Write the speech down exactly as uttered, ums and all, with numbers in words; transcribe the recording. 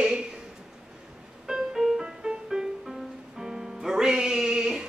Marie!